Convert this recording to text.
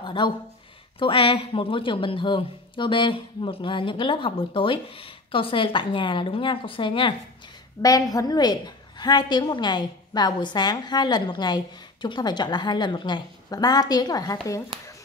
Ở đâu? Câu A, một ngôi trường bình thường. Câu B, những cái lớp học buổi tối. Câu C tại nhà là đúng nha, câu C nha. Ben huấn luyện 2 tiếng một ngày vào buổi sáng, hai lần một ngày. Chúng ta phải chọn là hai lần một ngày và 3 tiếng chứ không phải 2 tiếng.